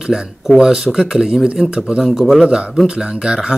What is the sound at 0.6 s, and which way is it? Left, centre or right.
Speech, centre.